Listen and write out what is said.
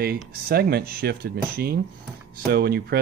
A segment shifted machine. So when you press